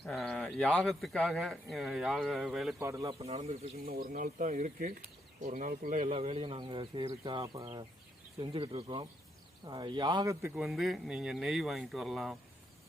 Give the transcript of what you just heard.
யாகத்துக்காக யாக வேலைப்பாடெல்லாம் இப்போ நடந்துகிட்டு இருக்கு. இன்னும் ஒரு நாள் தான் இருக்குது. ஒரு நாளுக்குள்ளே எல்லா வேலையும் நாங்கள் செய்யறதுக்காக இப்போ செஞ்சுக்கிட்டு இருக்கோம். யாகத்துக்கு வந்து நீங்கள் நெய் வாங்கிட்டு வரலாம்.